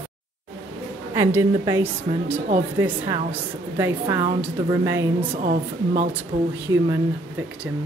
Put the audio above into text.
And in the basement of this house, they found the remains of multiple human victims.